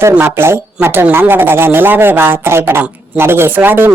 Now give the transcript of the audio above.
மாப்பிள்ளை மற்றும் நான்காவதாக நிலாவே வா திரைப்படம். நடிகை சுவாதி.